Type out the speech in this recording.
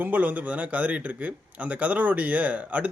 கும்பல் வந்து பார்த்தீங்கன்னா கதறிட்டு இருக்கு. அந்த கதறலுடைய அடுத்த